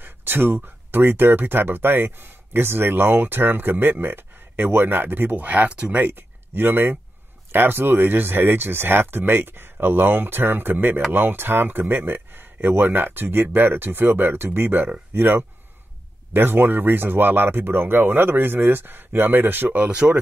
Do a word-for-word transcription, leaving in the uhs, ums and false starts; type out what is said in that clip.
two, three therapy type of thing. This is a long-term commitment and whatnot that people have to make. You know what I mean? Absolutely. They just, they just have to make a long-term commitment, a long-time commitment and whatnot to get better, to feel better, to be better. You know, that's one of the reasons why a lot of people don't go. Another reason is, you know, I made a, sh- a shorter